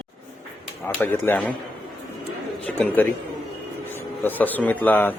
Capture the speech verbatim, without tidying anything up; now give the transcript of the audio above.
आता घेतलं आम्ही चिकन करी. तसा सुमितला.